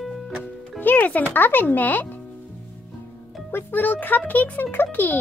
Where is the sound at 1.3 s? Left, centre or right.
Left.